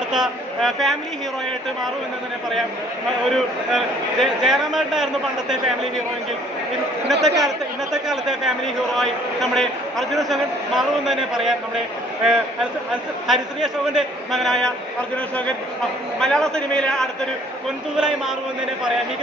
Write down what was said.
അടുത്ത family hero ആയിട്ട് മാറുമെന്ന് തന്നെ പറയാം. ഒരു ജയറാമേട്ടനായിരുന്നു പണ്ടത്തെ ഫാമിലി ഹീറോ എങ്കിൽ ഇന്നത്തെ കാലത്തെ ഫാമിലി ഹീറോ ആയി നമ്മുടെ അർജുൻ അശോകൻ മാറുമെന്ന് തന്നെ പറയാം. നമ്മുടെ ഹരിശ്രീ അശോകന്റെ മകനായ അർജുൻ അശോകൻ മലയാള സിനിമയിലെ അടുത്തൊരു പൊൻതൂവലായി മാറുമെന്ന് തന്നെ പറയാം.